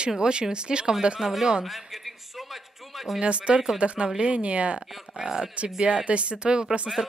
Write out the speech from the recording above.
Очень, слишком вдохновлен. У меня столько вдохновления от тебя. То есть твой вопрос настолько